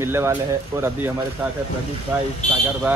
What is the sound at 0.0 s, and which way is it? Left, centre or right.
Speech, centre.